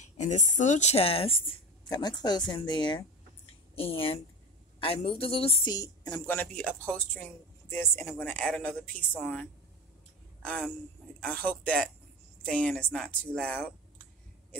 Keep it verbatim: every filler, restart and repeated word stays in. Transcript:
And this little chest, got my clothes in there, and I moved the little seat, and I'm gonna be upholstering this, and I'm gonna add another piece on. Um, I hope that fan is not too loud.